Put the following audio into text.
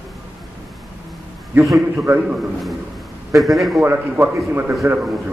Yo soy Lucho Cadino, pertenezco a la 53ª promoción.